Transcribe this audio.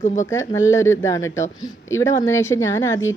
നിൽക്കുമ്പോഴൊക്കെ നല്ലൊരു ഇതാണ് കേട്ടോ. ഇവിടെ വന്നതിന് ശേഷം ഞാൻ ആദ്യമായിട്ട്.